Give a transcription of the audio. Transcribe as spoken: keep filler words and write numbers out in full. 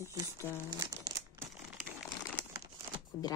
Yüz dörd. Bu biraz.